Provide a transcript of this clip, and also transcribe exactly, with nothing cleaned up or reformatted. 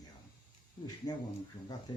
Ya. Üç ne konuşuyorsun? Katı.